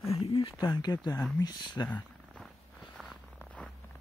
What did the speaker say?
Ei yhtään ketään missään.